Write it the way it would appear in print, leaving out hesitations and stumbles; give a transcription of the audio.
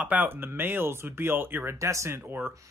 Out and the males would be all iridescent or